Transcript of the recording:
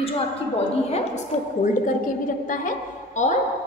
जो आपकी बॉडी है उसको होल्ड करके भी रखता है और।